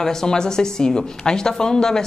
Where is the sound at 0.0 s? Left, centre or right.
Centre.